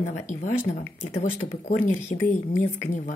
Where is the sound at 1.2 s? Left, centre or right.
Left.